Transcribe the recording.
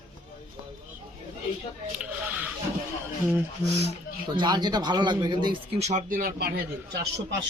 তো যার যেটা ভালো লাগবে এখান থেকে স্ক্রিনশট দিন আর পাঠিয়ে দিন। 400 500।